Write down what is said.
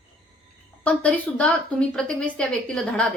पण तरी सुद्धा तुम्ही प्रत्येक वेळेस त्या व्यक्तीला धडा.